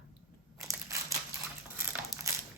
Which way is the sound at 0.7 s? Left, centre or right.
Centre.